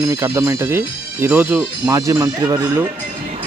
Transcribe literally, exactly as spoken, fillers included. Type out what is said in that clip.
మీకు అర్థమైంటుంది. ఈరోజు మాజీ మంత్రివర్యులు.